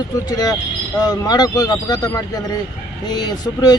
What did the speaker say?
ಚುಚ್ಚಿದೆ, ಮಾಡೋಕೆ ಹೋಗಿ ಅಪಘಾತ ಮಾಡ್ಕೊಂಡ್ರಿ. ಈ ಸುಬ್ರಹ್ಮಣ್ಯ.